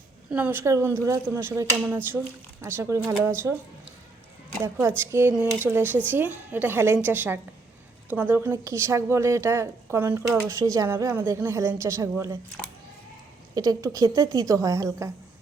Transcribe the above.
নমস্কার বন্ধুরা, তোমরা সবাই কেমন আছো? আশা করি ভালো আছো। দেখো আজকে নিয়ে চলে এসেছি এটা হেলেঞ্চা শাক। তোমাদের ওখানে কী শাক বলে এটা কমেন্ট করে অবশ্যই জানাবে। আমাদের এখানে হেলেঞ্চা শাক বলে। এটা একটু খেতে তিতো হয় হালকা।